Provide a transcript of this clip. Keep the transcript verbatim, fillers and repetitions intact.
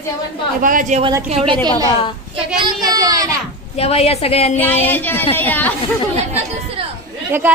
हे बघा, जेवायला किती केले बाबा. सगळ्यांनी या जेवायला. जेवा या सगळ्यांनी. हे काय?